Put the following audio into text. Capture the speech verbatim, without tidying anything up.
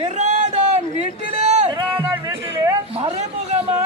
விராடன் வீட்டிலே விராட வீட்டிலே மறைமுகமாக.